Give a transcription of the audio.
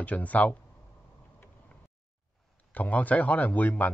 進修。同學仔可能會問。